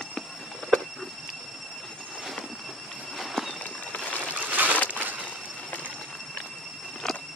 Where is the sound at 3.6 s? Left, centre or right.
Left.